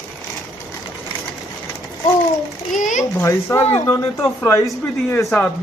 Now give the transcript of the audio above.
ओ ये ओ भाई साहब, इन्होंने तो फ्राइज भी दिए साथ।